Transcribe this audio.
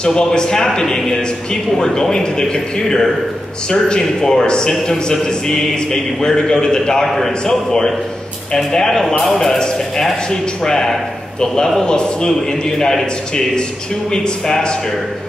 So what was happening is people were going to the computer, searching for symptoms of disease, maybe where to go to the doctor and so forth, and that allowed us to actually track the level of flu in the United States 2 weeks faster.